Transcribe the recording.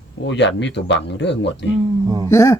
โอ้ ย่านมีตัวบังอยู่เด้องวดนี้ ฮะ